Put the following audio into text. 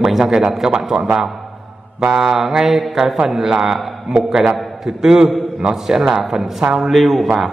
Bánh răng cài đặt, các bạn chọn vào. Và ngay cái phần là mục cài đặt thứ tư, nó sẽ là phần sao lưu và.